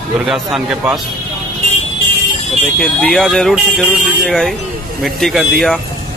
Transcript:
दुर्गा स्थान के पास। तो देखिए दिया जरूर से जरूर लीजिएगा, ये मिट्टी का दिया।